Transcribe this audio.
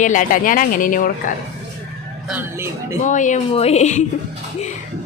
അല്ല കേട്ടോ, ഞാൻ അങ്ങനെ ഇനി കൊടുക്കാറ്. മോയെ മോയെ.